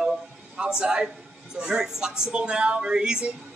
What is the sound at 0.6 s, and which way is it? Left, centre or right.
A woman's voice, centre.